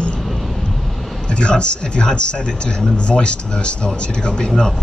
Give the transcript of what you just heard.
If you had said it to him and voiced those thoughts, you'd have got beaten up.